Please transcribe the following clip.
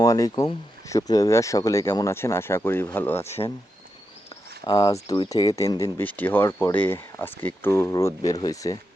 আলাইকুম সুপ্রিয় ভিউয়ার্স, সকলে কেমন আছেন? আশা করি ভালো আছেন। আজ 2 থেকে 3 দিন বৃষ্টি হওয়ার পরে আজকে একটু রোদ বের হয়েছে।